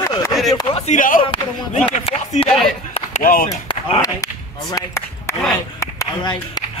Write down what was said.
Lincoln Frosty though. Lincoln Frosty though. Whoa. All right, all right, all right, all right.